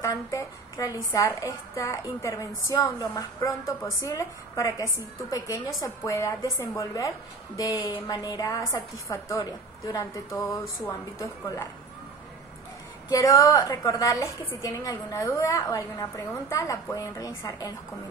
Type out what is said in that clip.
Importante realizar esta intervención lo más pronto posible para que así tu pequeño se pueda desenvolver de manera satisfactoria durante todo su ámbito escolar. Quiero recordarles que si tienen alguna duda o alguna pregunta la pueden realizar en los comentarios.